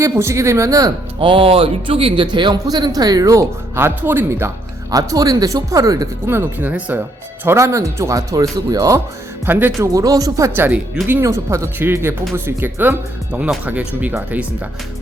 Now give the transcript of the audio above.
보시게 되면은 이쪽이 이제 대형 포세린 타일로 아트월입니다. 아트월인데 소파를 이렇게 꾸며놓기는 했어요. 저라면 이쪽 아트월 쓰고요. 반대쪽으로 소파짜리 6인용 소파도 길게 뽑을 수 있게끔 넉넉하게 준비가 되어 있습니다.